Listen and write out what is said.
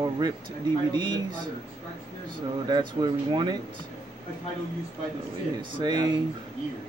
Ripped DVDs. So that's where we want it. So we hit save.